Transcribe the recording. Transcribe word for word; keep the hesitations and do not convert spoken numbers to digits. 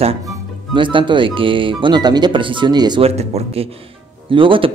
Sea, no es tanto de que, bueno, también de precisión y de suerte, porque luego te